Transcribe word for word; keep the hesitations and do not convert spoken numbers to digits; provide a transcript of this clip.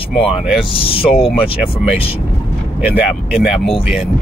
Moana. There's so much information in that in that movie, and.